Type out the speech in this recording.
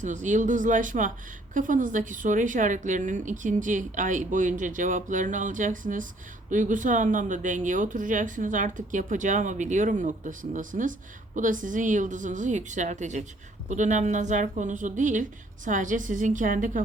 Yıldızlaşma. Kafanızdaki soru işaretlerinin ikinci ay boyunca cevaplarını alacaksınız. Duygusal anlamda dengeye oturacaksınız. Artık yapacağımı biliyorum noktasındasınız. Bu da sizin yıldızınızı yükseltecek. Bu dönem nazar konusu değil. Sadece sizin kendi